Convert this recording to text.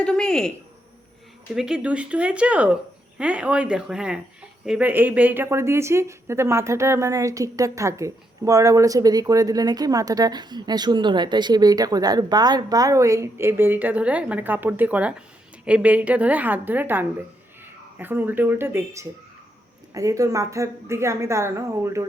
তুমি তুমি কি দুষ্টু হয়েছো? হ্যাঁ, ওই দেখো, হ্যাঁ, এবার এই বেরিটা করে দিয়েছি যাতে মাথাটা মানে ঠিকঠাক থাকে। বড়রা বলেছে বেরি করে দিলে নাকি মাথাটা সুন্দর হয়, তাই সেই বেরিটা করে দেয়। আর বারবার ও এই এই বেরিটা ধরে, মানে কাপড় দিয়ে করা এই বেরিটা ধরে হাত ধরে টানবে। এখন উল্টে উল্টে দেখছে। আর যেহেতু ওর মাথার দিকে আমি দাঁড়ানো, ও উল্টে।